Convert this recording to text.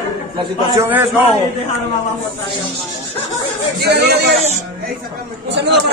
La situación es, no. Un saludo.